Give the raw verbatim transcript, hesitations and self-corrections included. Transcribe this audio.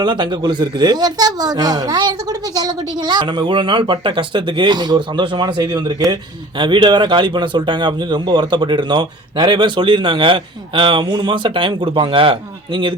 தங்க கொலுசு இருக்குது. எடுத்தா போதும், நான் எடுத்து கொடுப்பேன் செல்ல குட்டிங்களா. நம்ம இவ்வளவு நாள் பட்ட கஷ்டத்துக்கு இன்னைக்கு ஒரு சந்தோஷமான செய்தி வந்திருக்கு. அஹ் வீடை வேற காலி பண்ண சொல்லிட்டாங்க அப்படின்னு சொல்லி ரொம்ப வருத்தப்பட்டுட்டு இருந்தோம். நிறைய பேர் சொல்லியிருந்தாங்க, அஹ் மூணு மாசம் டைம் கொடுப்பாங்க, நீங்க எதுக்கு.